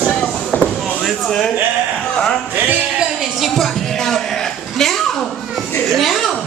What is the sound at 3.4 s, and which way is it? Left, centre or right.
Music, centre.